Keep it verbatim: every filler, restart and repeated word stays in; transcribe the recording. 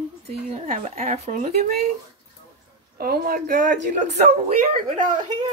So you gonna have an afro. Look at me. Oh my God, you look so weird without hair.